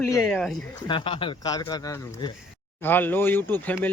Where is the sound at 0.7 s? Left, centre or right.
Centre.